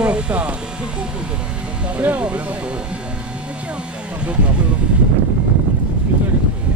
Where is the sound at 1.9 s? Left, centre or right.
Right.